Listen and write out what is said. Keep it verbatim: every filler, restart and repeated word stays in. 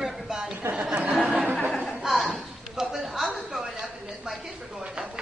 Everybody. Uh, but when I was growing up, and as my kids were growing up, we